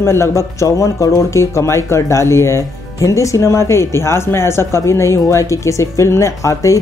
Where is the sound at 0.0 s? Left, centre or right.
Left.